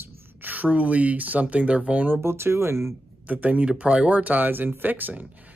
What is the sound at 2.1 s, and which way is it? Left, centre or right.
Speech, right.